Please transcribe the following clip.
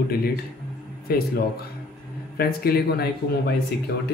Delete face lock. Friends, click on iQOO mobile security.